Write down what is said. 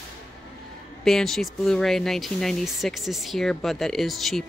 Banshees Blu-ray 1996 is here, but that is cheap.